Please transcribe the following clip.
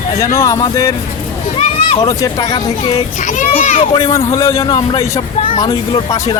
যেন আমাদের খরচের টাকা থেকে ক্ষুদ্র পরিমাণ হলেও যেন আমরা এইসব মানুষগুলোর পাশে।